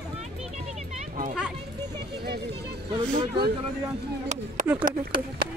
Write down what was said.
चलो चलो चलो चलो। Mukul Mukul.